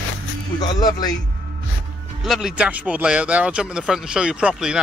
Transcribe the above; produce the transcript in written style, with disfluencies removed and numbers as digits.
We've got a lovely, lovely dashboard layout there. I'll jump in the front and show you properly now.